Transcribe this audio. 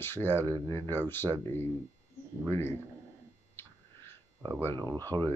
Actually had an Innocenti Mini. I went on holiday.